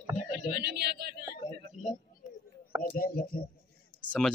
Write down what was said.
समझ।